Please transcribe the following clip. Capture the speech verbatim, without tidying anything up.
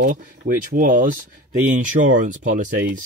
Which was the insurance policies.